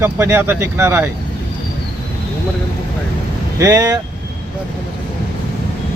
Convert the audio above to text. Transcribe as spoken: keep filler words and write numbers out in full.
Company आता टिकणार आहे. हे.